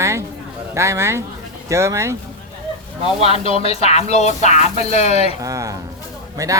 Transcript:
ได้ไหม เจอไหม เมื่อวานโดนไป3 โล 3ไปเลย ไม่ได้